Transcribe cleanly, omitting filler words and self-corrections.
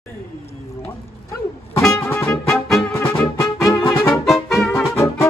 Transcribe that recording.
One, two.